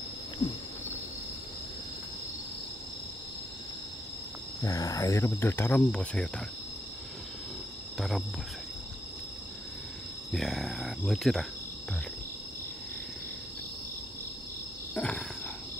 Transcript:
야, 여러분들 달 한번 보세요. 달. 달 한번 보세요. 이야, 멋지다. 달.